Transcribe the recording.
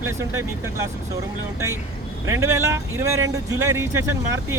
Place ఉంటాయి, మిగతా గ్లాసులు షోరూంలో ఉంటాయి. 2022 July registration Maruti.